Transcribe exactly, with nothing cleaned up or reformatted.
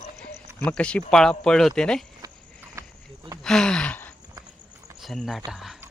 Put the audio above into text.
मग कशी पळापळ होते नाही. सन्नाटा.